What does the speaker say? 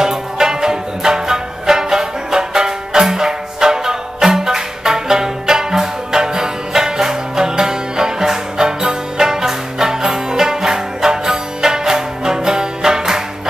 って言ったんだ。